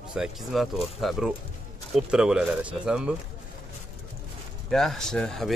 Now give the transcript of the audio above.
8 motor. Ha, bir Optra bo'ladi adashmasam bu. Yaxshi.